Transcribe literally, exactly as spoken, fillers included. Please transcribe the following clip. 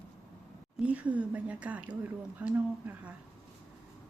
นี่คือบรรยากาศโดยรวมข้างนอกนะคะ